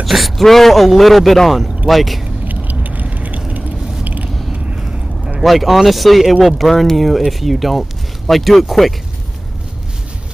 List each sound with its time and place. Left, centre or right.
0.0 s speech: centre
2.4 s vehicle: right
4.0 s creak: right
4.5 s a sound: right
5.4 s speech: centre